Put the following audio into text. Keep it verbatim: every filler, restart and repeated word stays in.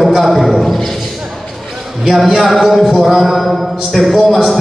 Κάπηλο. Για μια ακόμη φορά στεκόμαστε.